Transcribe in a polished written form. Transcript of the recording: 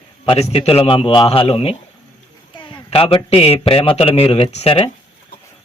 పరిస్థితుల్లో మాంబు వాహాలుమి. కాబట్టి ప్రేమతోలు మీరు వెచ్చరే.